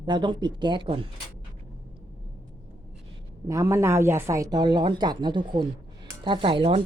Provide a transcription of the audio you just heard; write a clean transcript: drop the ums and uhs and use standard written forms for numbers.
เราต้องปิดแก๊สก่อน น้ำมะนาวอย่าใส่ตอนร้อนจัดนะทุกคน ถ้าใส่ร้อน